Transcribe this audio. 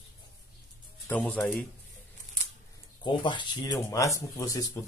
Estamos aí. Compartilhem o máximo que vocês puderem.